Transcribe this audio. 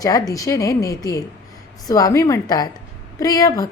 दिशेने नेतील. स्वामी म्हणतात, प्रिय भक्त.